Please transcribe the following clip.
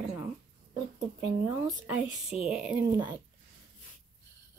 I don't know. Like the Vinyls, I see it and I'm like,